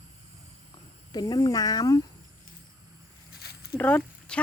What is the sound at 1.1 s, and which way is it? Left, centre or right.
Speech, left.